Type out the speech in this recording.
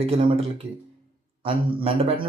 కిలోమీటర్లకి. And Mandapeta.